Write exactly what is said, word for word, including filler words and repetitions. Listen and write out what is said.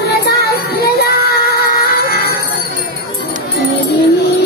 Neden? Neden?